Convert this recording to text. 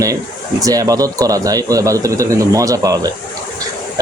যে আবাদত করা যায় ওই আবাদতের ভিতরে কিন্তু মজা পাওয়া যায়।